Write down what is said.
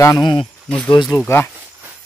Nos dois lugares.